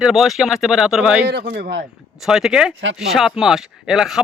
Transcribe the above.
এর বয়স কেমন আসতে পারে আতর ভাই? এরকমই ভাই, 6 থেকে 7 মাস। 7 মাস। এগুলা।